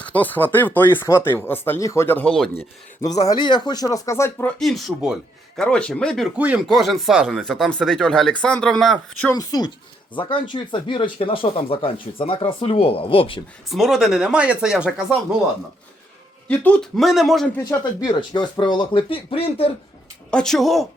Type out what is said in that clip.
Хто схватив, той і схватив. Остальні ходять голодні. Ну, взагалі, я хочу розказати про іншу боль. Коротше, ми біркуємо кожен саженець. А там сидить Ольга Олександровна. В чому суть? Заканчуються бірочки, на що там заканчуються? На красу Львова. В общем, смородини немає, це я вже казав, ну ладно. І тут ми не можемо печатати бірочки. Ось приволокли принтер. А чого?